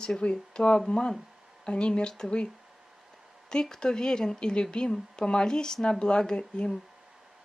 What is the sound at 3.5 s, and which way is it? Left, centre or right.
A woman's voice, centre.